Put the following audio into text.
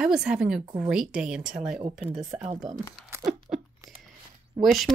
I was having a great day until I opened this album. Wish me.